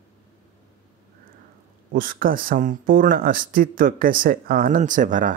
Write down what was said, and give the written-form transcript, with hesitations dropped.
उसका संपूर्ण अस्तित्व कैसे आनंद से भरा।